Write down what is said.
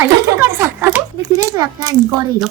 이렇게까지 작다고? 근데 그래도 약간 이거를 이렇게.